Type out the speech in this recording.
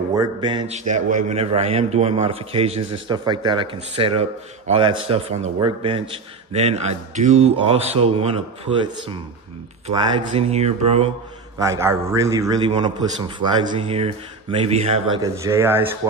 Workbench. That way, whenever I am doing modifications and stuff like that, I can set up all that stuff on the workbench. Then I do also want to put some flags in here, bro. Like, I really, really want to put some flags in here. Maybe have like a JI squad.